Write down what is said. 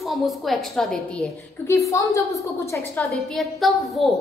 firm उसको extra देती है, क्योंकि फर्म जब उसको कुछ एक्स्ट्रा देती है तब वो